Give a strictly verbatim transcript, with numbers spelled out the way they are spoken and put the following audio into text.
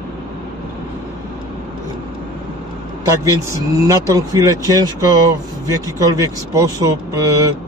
Tak więc na tą chwilę ciężko w jakikolwiek sposób.